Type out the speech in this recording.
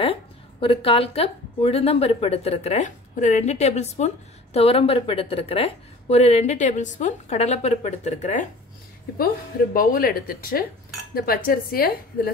ஒரு 1/4 கப் உளுந்தம்பருப்பு எடுத்திருக்கிறேன். ஒரு 2 டேபிள் ஸ்பூன் துவரம்பருப்பு எடுத்திருக்கிறேன். ஒரு 2 டேபிள் ஸ்பூன் கடலைப்பருப்பு எடுத்திருக்கிறேன். இப்போது ஒரு பவுல் எடுத்துட்டு இந்த பச்சரிசியை இதில்